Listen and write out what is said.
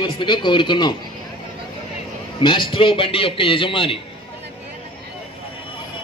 కోరుతున్నాం. మాస్ట్రో బండి యొక్క యజమాని.